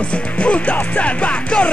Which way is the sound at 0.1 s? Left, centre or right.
Left.